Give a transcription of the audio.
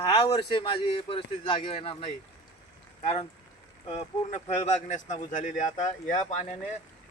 10 वर्षे माझी परिस्थिती जागेवर येणार नाही, कारण पूर्ण फळबाग नेस्तनाबूत झालेली आहे. आता या पाण्याने.